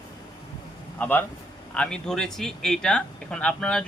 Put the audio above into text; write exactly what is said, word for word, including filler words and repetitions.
আবার আমি ধরেছি এইটা। এখন আপনারা।